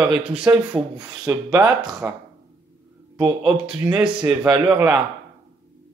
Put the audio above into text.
Et tout ça, il faut se battre pour obtenir ces valeurs-là.